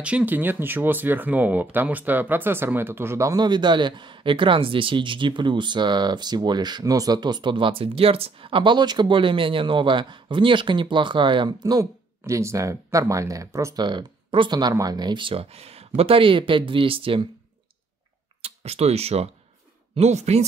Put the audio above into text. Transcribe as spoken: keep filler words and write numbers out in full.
Начинке нет ничего сверхнового, потому что процессор мы этот уже давно видали, экран здесь эйч ди плюс э, всего лишь, но зато сто двадцать герц, оболочка более-менее новая, внешка неплохая, ну, я не знаю, нормальная, просто, просто нормальная и все. Батарея пять двести, что еще? Ну, в принципе,